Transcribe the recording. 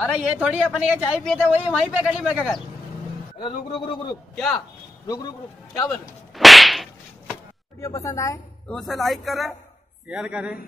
अरे ये थोड़ी अपन ये चाय पिए थे वही वहीं पे गली में क्या कर। अरे रुक रुक रुक रुक, क्या रुक रुक रुक, क्या बोल। वीडियो पसंद आए तो उसे लाइक करें, शेयर करें।